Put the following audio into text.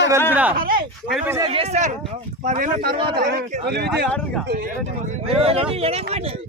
10 ఏళ్ళ తర్వాత.